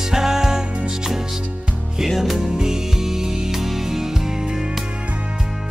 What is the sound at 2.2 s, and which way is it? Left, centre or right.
Music, centre.